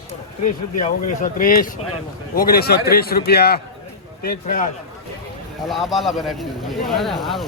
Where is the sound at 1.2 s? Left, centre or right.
Left.